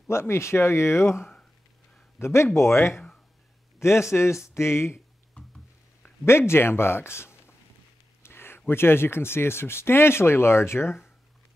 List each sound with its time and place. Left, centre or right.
0.1 s speech: left
6.2 s speech: left